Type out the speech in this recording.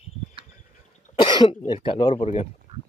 El calor, porque.